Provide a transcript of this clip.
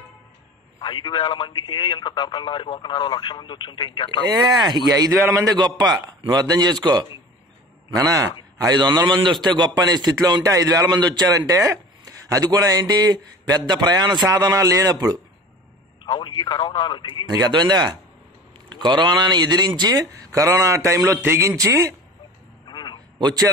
5,000 మందికే ఎంత దబదలాడిపోతున్నారు, 1,00,000 మంది వచ్చుంటే ఇంకెట్లా? ఈ 5,000 మంది గొప్ప, నువ్వు అర్థం చేసుకో నానా. 500 మంది వస్తే గొప్ప అనే స్థితిలో ఉంటే 5,000 మంది వచ్చారంటే అది కూడా ఏంటి, పెద్ద ప్రయాణ సాధనాలు లేనప్పుడు. అవును, ఈ కరోనాలో నీకు అర్థమైందా? కరోనాని ఎదిరించి కరోనా టైంలో తెగించి వచ్చారు.